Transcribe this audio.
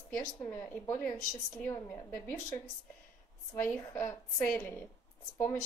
Успешными и более счастливыми, добившись своих целей с помощью.